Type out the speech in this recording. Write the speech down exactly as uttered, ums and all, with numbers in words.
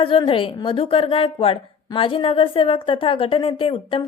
जोंधळे, मधुकर गायकवाड, माजी नगरसेवक तथा गटनेते उत्तम.